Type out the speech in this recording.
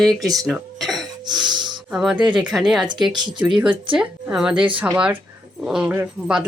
হরে কৃষ্ণ। আমাদের এখানে আজকে খিচুড়ি হচ্ছে। আমাদের সবার।